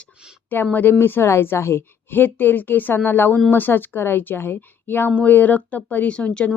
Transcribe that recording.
त्यामध्ये मिसळायचं आहे. हे तेल केसांना लावून मसाज करायचे आहे. यामुळे रक्त परिसंचरण.